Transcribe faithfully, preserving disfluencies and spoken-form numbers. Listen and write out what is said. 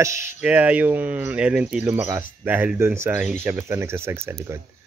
Kaya yung L N T lumakas dahil doon sa hindi siya basta nagsasag sa likod.